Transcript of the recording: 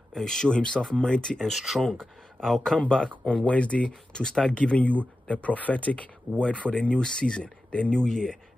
And show himself mighty and strong. I'll come back on Wednesday to start giving you the prophetic word for the new season, the new year.